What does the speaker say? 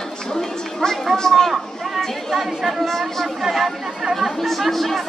証明事務所として JR 南信州から南信州。